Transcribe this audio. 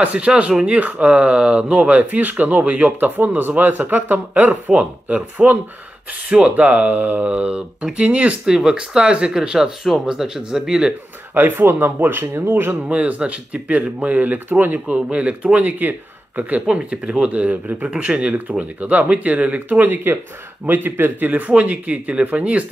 А сейчас же у них новая фишка, новый йоптофон называется, как там, Airphone. Airphone, все, да, путинисты в экстазе кричат, все, мы, значит, забили, iPhone нам больше не нужен, мы, значит, теперь мы электронику, мы электроники, как помните, приключения электроника, да, мы теперь электроники, мы теперь телефоники, телефонисты.